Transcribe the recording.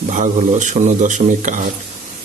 ভাগ হলো 0.8।